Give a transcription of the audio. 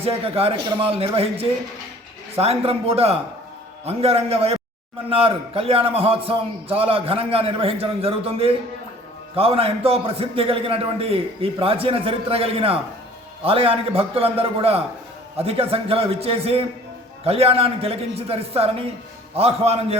అభిషేక కార్యక్రమాలు నిర్వహించి సాయంత్రం పూట అంగరంగ వైమన్నార్ కళ్యాణ మహోత్సవం చాలా ఘనంగా నిర్వహించడం జరుగుతుంది. కావున ఎంతో ప్రసిద్ధి కలిగినటువంటి ఈ ప్రాచీన చరిత్ర కలిగిన ఆలయానికి భక్తులందరూ కూడా అధిక సంఖ్యలో విచ్చేసి కళ్యాణాన్ని తిలకించి తరిస్తారని ఆహ్వానం.